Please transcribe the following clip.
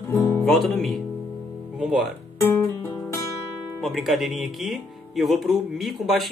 Volta no Mi. Vambora. Uma brincadeirinha aqui. E eu vou pro Mi com baixo.